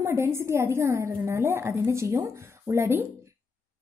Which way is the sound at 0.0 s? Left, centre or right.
Right.